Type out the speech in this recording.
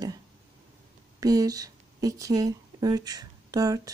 1, 2, 3, 4.